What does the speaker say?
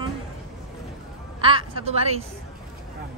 Ah, satu baris.